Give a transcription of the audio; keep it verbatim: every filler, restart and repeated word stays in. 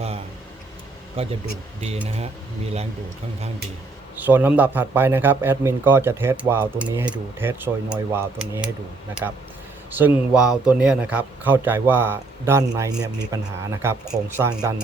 ก็จะดูดดีนะฮะ มีแรงดูดค่อนข้างดี ส่วนลำดับถัดไปนะครับแอดมินก็จะ test วาล์วตัวนี้ให้ดู test solenoid valve ตัวนี้ให้ดูนะครับ ซึ่งวาล์วตัวนี้นะครับเข้าใจว่าด้านในเนี่ยมีปัญหานะครับ โครงสร้างด้าน